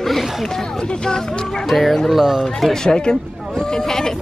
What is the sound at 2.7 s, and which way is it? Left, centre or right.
Speech, centre.